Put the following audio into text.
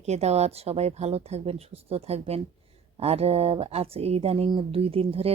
কে দাওয়াত, সবাই ভালো থাকবেন, সুস্থ থাকবেন। আর আজ ইদানিং 2 দিন ধরে।